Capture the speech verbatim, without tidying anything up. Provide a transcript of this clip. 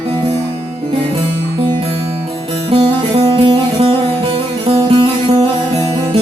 (no speech)